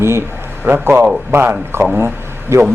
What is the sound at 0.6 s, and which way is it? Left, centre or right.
A man's voice, right.